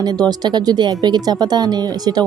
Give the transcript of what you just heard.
মানে 10 টাকার যদি এক প্যাকেট চা পাতা আনে সেটা।